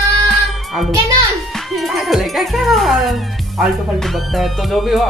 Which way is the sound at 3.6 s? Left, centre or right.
Centre.